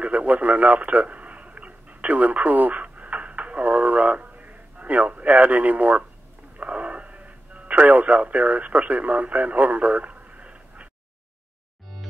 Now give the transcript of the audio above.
Because it wasn't enough to improve or add any more trails out there, especially at Mount Van Hoevenberg.